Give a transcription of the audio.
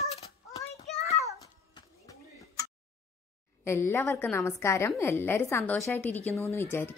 എല്ലാവർക്കും നമസ്കാരം. എല്ലാവരും സന്തോഷമായിട്ടിരിക്കുന്നു എന്ന് വിചാരിക്കും.